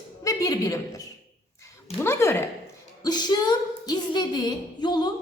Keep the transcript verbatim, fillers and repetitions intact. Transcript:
Ve bir birimdir. Buna göre ışığın izlediği yolu